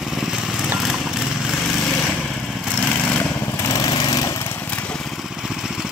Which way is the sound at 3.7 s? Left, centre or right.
Left.